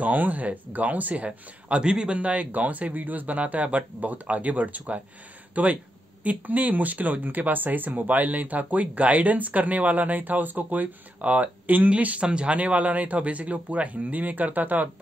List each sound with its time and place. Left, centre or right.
0.0 s speech: right